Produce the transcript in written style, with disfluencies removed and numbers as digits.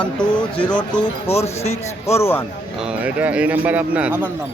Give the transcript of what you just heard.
12024641। এটা এই নাম্বার আপনার? আমার নাম।